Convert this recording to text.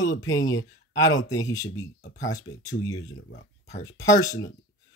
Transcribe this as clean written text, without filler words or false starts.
Opinion, I don't think he should be a prospect 2 years in a row, personally.